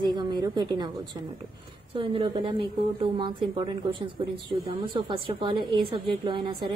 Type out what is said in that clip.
ఈజీగా మీరు గెటిన్ అవ్వచ్చు అన్నట్టు. సో ఇందులోపల మీకు 2 marks important questions గురించి చూద్దాము. So first of all ఏ సబ్జెక్ట్లో అయినా సరే.